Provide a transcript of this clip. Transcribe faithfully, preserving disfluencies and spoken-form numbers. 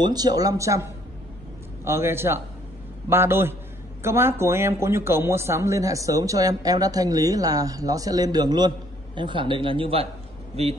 bốn triệu năm trăm. Ok chưa? Ba đôi. Các bác của anh em có nhu cầu mua sắm liên hệ sớm cho em. Em đã thanh lý là nó sẽ lên đường luôn. Em khẳng định là như vậy. Vì